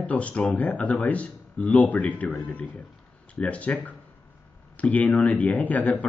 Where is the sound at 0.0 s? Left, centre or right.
Left.